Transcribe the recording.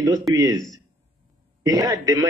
In those 2 years, he had the